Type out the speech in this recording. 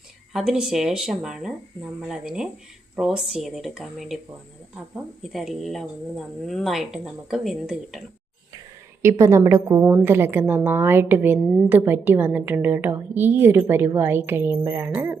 അതിന് ശേഷമാണ് നമ്മളതിനെ റോസ്റ്റ് ചെയ്തെടുക്കാൻ വേണ്ടി പോകുന്നത്. അപ്പം ഇതെല്ലാം ഒന്ന് നന്നായിട്ട് നമുക്ക് വെന്ത് കിട്ടണം. ഇപ്പം നമ്മുടെ കൂന്തലൊക്കെ നന്നായിട്ട് വെന്ത് പറ്റി വന്നിട്ടുണ്ട് കേട്ടോ. ഈ ഒരു പരുവമായി കഴിയുമ്പോഴാണ്.